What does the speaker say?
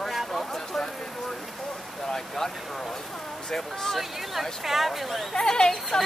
That I got here early, was able to sit in a You look nice bar. fabulous. Thanks.